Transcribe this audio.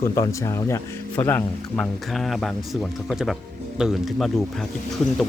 ส่วนตอนเช้าเนี่ยฝรั่งมังค่าบางส่วนเขาก็จะแบบตื่นขึ้นมาดูพระอาทิตย์ขึ้นตรง